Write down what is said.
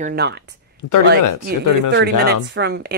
You're not. 30 minutes. You're 30 minutes from